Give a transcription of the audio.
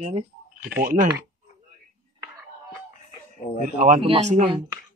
Yan eh. Ipo na eh. Awan to masingan.